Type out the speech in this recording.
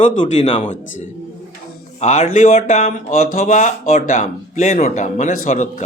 দুটি নাম হচ্ছে আর্লি অটাম অথবা autumn, plane autumn মানে শরৎকাল।